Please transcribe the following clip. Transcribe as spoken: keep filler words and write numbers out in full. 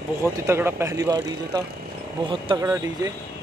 बहुत ही तगड़ा पहली बार डीजे था, बहुत तगड़ा डीजे।